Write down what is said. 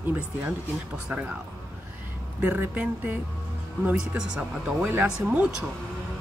investigando y tienes postergado. De repente no visitas a tu abuela hace mucho.